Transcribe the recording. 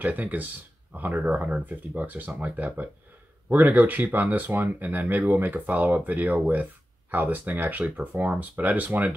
I think is 100 or 150 bucks or something like that. But we're going to go cheap on this one, and then maybe we'll make a follow-up video with how this thing actually performs. But I just wanted